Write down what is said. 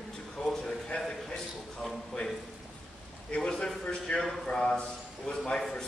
To coach at a Catholic high school called McQuaid. It was their first year of lacrosse. It was my first